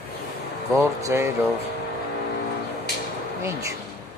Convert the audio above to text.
Գործերով։ Ինչ։